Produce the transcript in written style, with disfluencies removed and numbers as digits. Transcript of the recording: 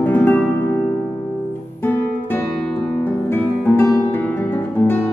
(no speech)